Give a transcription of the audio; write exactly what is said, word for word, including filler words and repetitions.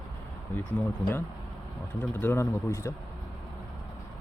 여기 구멍을 보면 어, 점점 더 늘어나는 거 보이시죠?